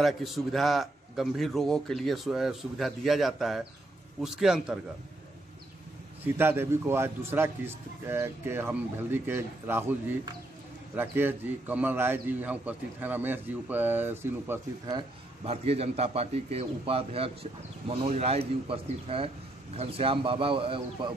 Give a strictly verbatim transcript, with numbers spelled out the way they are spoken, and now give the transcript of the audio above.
तरह की सुविधा गंभीर रोगों के लिए सुविधा दिया जाता है। उसके अंतर्गत सीता देवी को आज दूसरा किस्त के हम भेल्दी के राहुल जी, राकेश जी, कमल राय जी यहाँ उपस्थित हैं, रमेश जी उप, सिंह उपस्थित हैं, भारतीय जनता पार्टी के उपाध्यक्ष मनोज राय जी उपस्थित हैं, घनश्याम बाबा।